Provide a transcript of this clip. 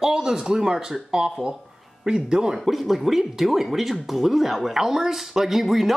All those glue marks are awful. What are you doing? What are you doing? What did you glue that with? Elmer's? Like, we know.